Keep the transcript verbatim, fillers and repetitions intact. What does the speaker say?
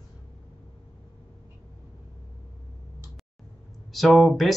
So basically,